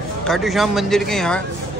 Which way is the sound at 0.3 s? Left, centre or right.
Centre.